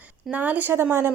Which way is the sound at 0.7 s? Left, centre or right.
Right.